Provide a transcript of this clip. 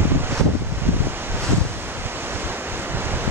(no speech)